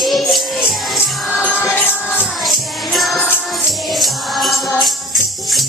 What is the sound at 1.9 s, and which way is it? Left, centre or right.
Music, left.